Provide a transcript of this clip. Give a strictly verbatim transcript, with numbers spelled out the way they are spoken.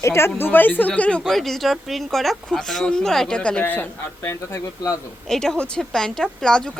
এটা দুবাই সিল্কের উপরে ডিজিটাল প্রিন্ট করা, খুব সুন্দর একটা কালেকশন। আর প্যান্টটা থাকবে প্লাজো। এটা হচ্ছে প্যান্টটা প্লাজো।